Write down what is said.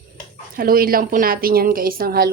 Haluin lang po natin yan guys ng halo.